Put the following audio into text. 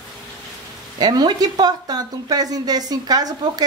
É muito importante um pezinho desse em casa, porque